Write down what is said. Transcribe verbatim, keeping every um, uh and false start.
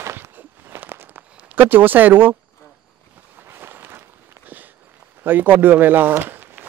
Cất chìa khóa xe đúng không? Đấy, cái con đường này là.